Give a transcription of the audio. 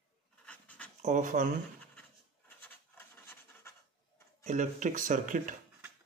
of an electric circuit.